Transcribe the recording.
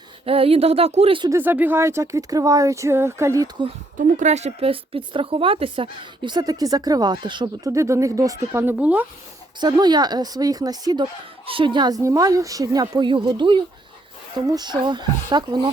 Іноді кури сюди забігають, як відкривають калітку. Тому краще підстрахуватися і все-таки закривати, щоб туди до них доступу не було. Все одно я своїх насідок щодня знімаю, щодня пою, годую, тому що так воно.